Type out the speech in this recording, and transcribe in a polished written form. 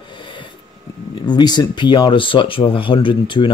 Recent PR as such with 102.5